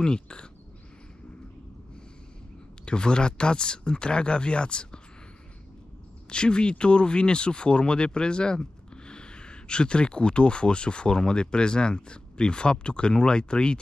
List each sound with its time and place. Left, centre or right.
0.0 s speech: left
2.8 s speech: left
6.3 s speech: left